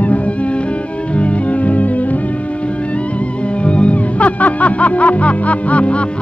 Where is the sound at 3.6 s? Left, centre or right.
Left.